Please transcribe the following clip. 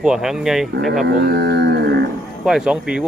หัวหางไงนะครับผม ควาย2 ปี